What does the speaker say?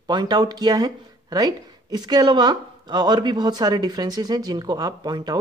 Point out किया है, right. इसके अलावा और भी बहुत सारे डिफरेंसेस हैं जिनको आप पॉइंट आउट।